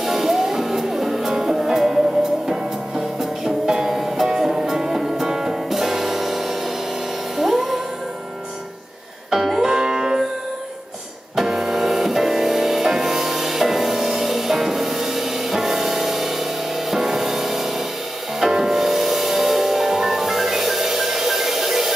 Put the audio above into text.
Can you wait my way? Can you die? Well, midnight.